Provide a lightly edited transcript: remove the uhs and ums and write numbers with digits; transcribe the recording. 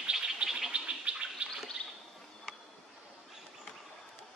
(no speech)